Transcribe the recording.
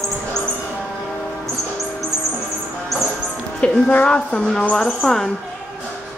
Kittens are awesome and a lot of fun.